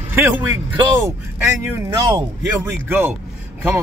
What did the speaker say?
Here we go. And you know, here we go. Come on.